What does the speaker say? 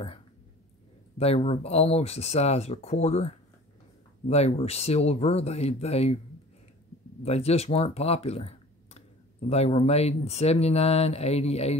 They were almost the size of a quarter. They were silver. They just weren't popular. They were made in 79, 80,